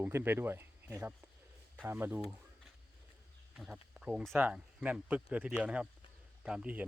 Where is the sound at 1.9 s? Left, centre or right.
Right.